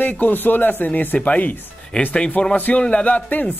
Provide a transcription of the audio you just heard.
De consolas en ese país. Esta información la da Tencent.